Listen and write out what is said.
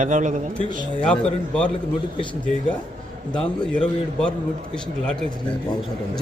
52 బార్లకు notification చేయగా దానిలో 27 బార్లు నోటిఫికేషన్ లాటరీ జరిగింది.